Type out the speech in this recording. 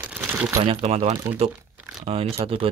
Cukup banyak teman-teman untuk ini 1 2.